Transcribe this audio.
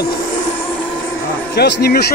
Сейчас не мешай.